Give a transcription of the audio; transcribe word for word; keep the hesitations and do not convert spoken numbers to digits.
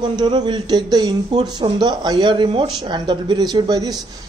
Controller will take the input from the I R remotes and that will be received by this.